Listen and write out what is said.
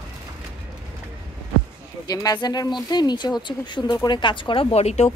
যে ম্যাজেন্ডার মধ্যে নিচে হচ্ছে খুব সুন্দর করে কাজ করা, বডিতেও।